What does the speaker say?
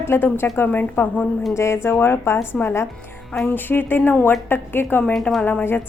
वाटलं तुमच्या कमेंट पाहून, म्हणजे जवळपास मला 80 ते 90% कमेंट मला माझ्या.